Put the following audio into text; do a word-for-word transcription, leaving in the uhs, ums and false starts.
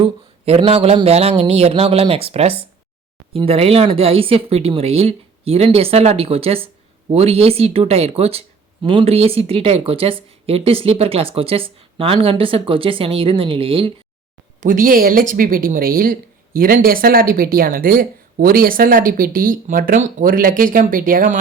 Ernakulam Velankanni Ernakulam express. இந்த ரயிலானது ICF பெட்டி முறையில் இரண்டு எஸ்எல்ஆர்டி கோச்சஸ், ஒரு AC two tier coach, மூன்று AC three tier coaches, எட்டு sleeper class coaches, நான்கு அன்ரிசர்வ் கோச்சஸ் என இருந்த நிலையில், புதிய எல்ஹெச்பி பெட்டி முறையில் இரண்டு எஸ்எல்ஆர்டி பெட்டியானது ஒரு எஸ்எல்ஆர்டி பெட்டி மற்றும் ஒரு லக்கேஜ் கம் பெட்டியாக.